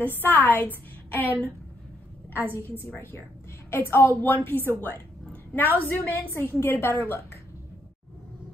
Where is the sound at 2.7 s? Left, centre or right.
Left.